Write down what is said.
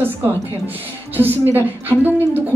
것 같아요. 좋습니다. 감독님도.